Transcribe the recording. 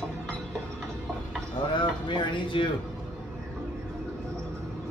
Oh no, come here, I need you.